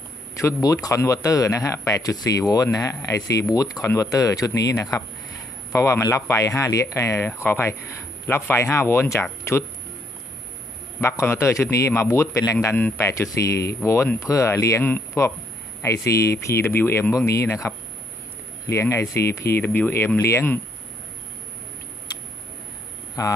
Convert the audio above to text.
ชุด boost converter นะฮะ 8.4 โวลต์นะฮะ IC boost converter ชุดนี้นะครับ เพราะว่ามันรับไฟ 5 เลี้ยขออภัย รับไฟ 5 โวลต์จากชุด buck converter ชุดนี้มา boost เป็นแรงดัน 8.4 โวลต์เพื่อเลี้ยงพวก IC PWM พวกนี้นะครับ เลี้ยง IC PWM เลี้ยง